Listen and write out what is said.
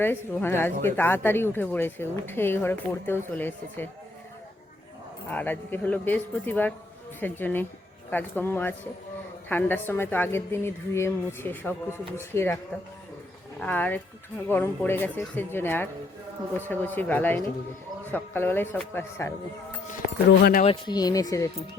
রোহান আজকে তাড়াতাড়ি উঠে পড়েছে, উঠে এই ঘরে পড়তেও চলে এসেছে। আর আজকে হলো বৃহস্পতিবার, সেজন্যে কাজকর্ম আছে। ঠান্ডার সময় তো আগের দিনই ধুয়ে মুছে সব কিছু গুছিয়ে রাখতাম, আর একটু গরম পড়ে গেছে সেজন্য আর গোছাগুছি বেলায়নি। সকালবেলায় সব কাজ সারবো। রোহান আবার কি এনেছে দেখুন।